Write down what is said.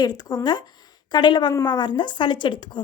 எடுத்துக்கோங்க. கடையில் வாங்கின மாவாக இருந்தால் சலிச்சு எடுத்துக்கோங்க.